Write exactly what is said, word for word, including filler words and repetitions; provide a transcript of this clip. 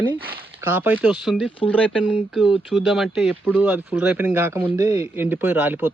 కానీ కాపు అయితే వస్తుంది. ఫుల్ రైపెనింగ్ చూద్దామంటే ఎప్పుడు అది ఫుల్ రైపెనింగ్ కాకముందే ఎండిపోయి రాలిపోతుంది.